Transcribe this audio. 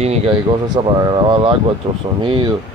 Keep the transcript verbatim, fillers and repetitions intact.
Y cosas esas para grabar algo, sonido.